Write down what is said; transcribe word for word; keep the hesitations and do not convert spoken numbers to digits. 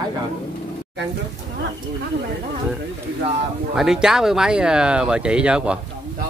Mày đi chá với mấy bà chị cho bà.